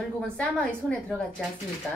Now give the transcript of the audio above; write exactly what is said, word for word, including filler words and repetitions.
결국은 사마의 손에 들어갔지 않습니까?